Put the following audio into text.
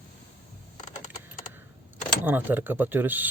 Anahtarı kapatıyoruz.